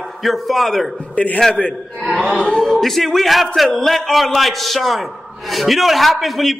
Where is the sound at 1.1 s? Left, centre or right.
Left.